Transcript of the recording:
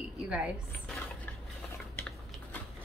You guys.